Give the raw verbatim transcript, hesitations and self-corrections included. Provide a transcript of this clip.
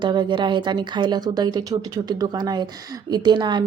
वगैरे आहेत आणि खायला सुद्धा इथे छोटे छोटे दुकान आहेत. इथे ना.